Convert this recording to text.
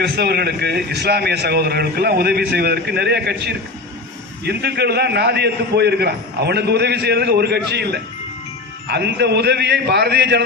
கிறிஸ்தவர்களுக்கு, இஸ்லாமிய சகோதரர்களுக்கெல்லாம் உதவி செய்வதற்கு நிறைய கட்சி இருக்கு. இந்துக்கள் தான் நாதியத்து போயிருக்கிறான். அவனுக்கு உதவி செய்யறதுக்கு ஒரு கட்சி இல்லை. அந்த உதவியை பாரதிய ஜனதா.